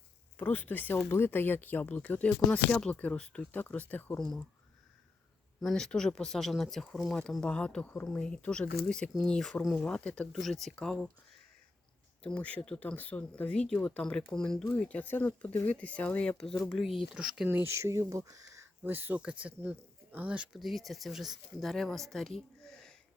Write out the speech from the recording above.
Просто вся облита, як яблуки. От як у нас яблуки ростуть, так росте хурма. У мене ж теж посаджена ця хурма, там багато хурми. І теж дивлюсь, як мені її формувати, так дуже цікаво. Тому що тут там все на відео там рекомендують, а це, ну, подивитися, але я зроблю її трошки нижчою, бо висока це. Ну, але ж подивіться, це вже дерева старі.